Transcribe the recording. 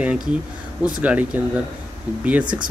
हैं कि उस गाड़ी के अंदर BS6।